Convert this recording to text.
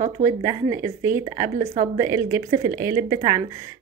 خطوة دهن الزيت قبل صب الجبس في القالب بتاعنا.